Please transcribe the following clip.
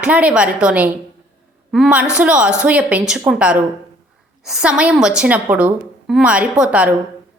మాట్లాడే వారితోనే మనసులో అసూయ పెంచుకుంటారు. సమయం వచ్చినప్పుడు మారిపోతారు.